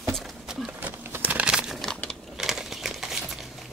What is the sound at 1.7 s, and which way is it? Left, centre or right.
Crumpling, centre.